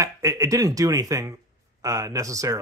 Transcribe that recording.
It didn't do anything necessarily.